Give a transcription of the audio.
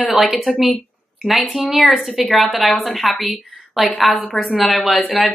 Like, it took me 19 years to figure out that I wasn't happy, like, as the person that I was, and I've